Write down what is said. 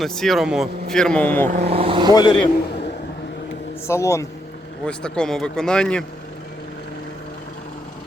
Сірому фірмовому кольорі. Салон в ось такому виконанні.